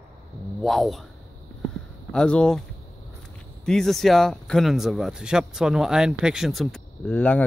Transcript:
Wow. Also dieses Jahr können sie was. Ich habe zwar nur ein Päckchen zum lange.